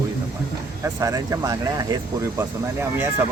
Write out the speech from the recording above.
कोळी समाज, ह्या साऱ्यांच्या मागण्या आहेच पूर्वीपासून आणि आम्ही या सभा.